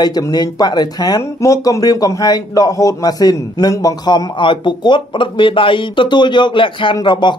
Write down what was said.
ជំនាញបរិស្ថានមកគំរាមកំហែងដកហូតម៉ាស៊ីន និងបង្ខំឲ្យពួកគាត់ផ្ដិតមេដៃទទួលយកលក្ខខណ្ឌរបស់។